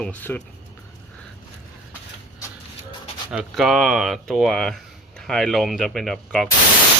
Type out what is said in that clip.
สูงสุด แล้วก็ตัว ท้ายลมจะเป็นแบบก๊อก